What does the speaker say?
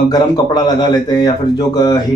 गर्म कपड़ा लगा लेते हैं या फिर जो।